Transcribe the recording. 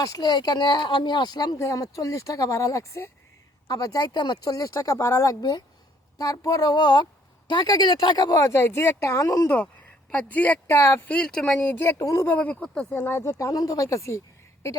আসলে এখানে আমি আসলাম যে আমার 40 টাকা ভাড়া লাগছে, আবার যাইতে আমার 40 টাকা ভাড়া লাগবে। তারপরেও টাকা গেলে টাকা পাওয়া যায়, যে একটা আনন্দ বা যে একটা ফিল্ড, মানে যে একটা অনুভব আমি করতেছি না, যে একটা আনন্দ পাইতেছি, এটা।